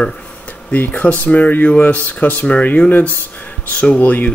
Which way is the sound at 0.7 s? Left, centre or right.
Left.